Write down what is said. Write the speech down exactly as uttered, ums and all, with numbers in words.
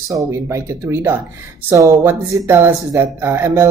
So we invite you to read on. So what does it tell us is that uh, M L